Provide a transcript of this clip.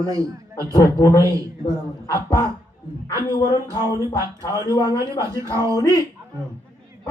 नाही. आणि झोपू नाही. बरोबर. आप्पा, आम्ही वरण खावणी, भात खावणी, वांगानी भाजी खावणी. हो.